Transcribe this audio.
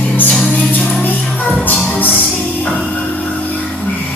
It's making me want to see.